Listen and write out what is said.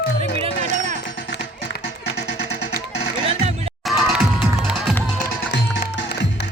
अरे, मिडल में आ जाओ ना, मिडल में, मिडल।